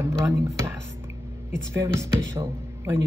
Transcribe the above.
Running fast. It's very special when you